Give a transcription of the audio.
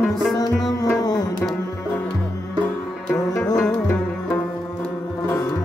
सनमोनम।